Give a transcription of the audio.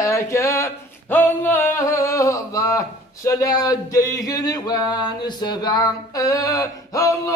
Allah, Allah, s lɛedda igenwan sebɛa. Allah,